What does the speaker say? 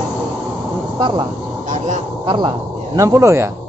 Starla. Carla. Carla. 60 ya?